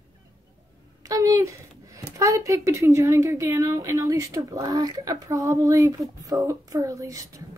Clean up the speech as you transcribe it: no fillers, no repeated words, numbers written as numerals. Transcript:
I mean, if I had to pick between Johnny Gargano and Aleister Black, I probably would vote for Aleister.